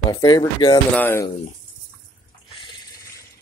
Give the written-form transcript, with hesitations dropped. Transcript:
My favorite gun that I own.